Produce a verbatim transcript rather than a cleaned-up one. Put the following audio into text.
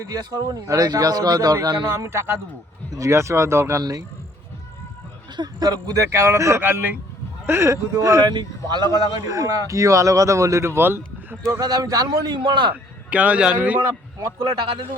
জিজ্ঞেস করবো নি? না, এটা আরে জিজ্ঞাসা করার আমার অধিকার নেই, কেন দরকার নেই। আমি টাকা দেবো? জিজ্ঞাসা করার দরকার নেই। তোর গুদের ক্যামেরা দরকার নেই। গুদে মারানি ভালো কথা কইনি মানা। কি ভালো কথা বললি একটু বল। তোর কাছে আমি জানবো নি মানা। কেন জানবি? মানা মদ করলে টাকা দিয়ে দেবো।